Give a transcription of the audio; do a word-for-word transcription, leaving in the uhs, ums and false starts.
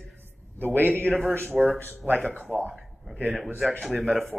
The way the universe works like a clock. Okay, and it was actually a metaphor.